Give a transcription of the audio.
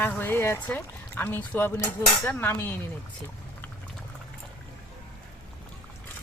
হয়ে গেছে, আমি সোয়াবিনের ঝোলটা নামিয়ে নিচ্ছি।